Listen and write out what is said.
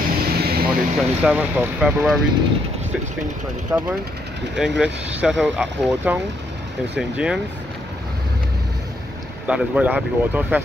On the 27th of February 1627, the English settled at Holetown in St. James. That is why they have the Holetown.